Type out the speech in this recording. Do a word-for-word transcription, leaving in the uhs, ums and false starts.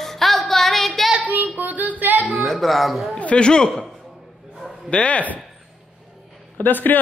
Aos quarenta e cinco do segundo. Não é brabo. Feijuca! D F! Cadê as crianças?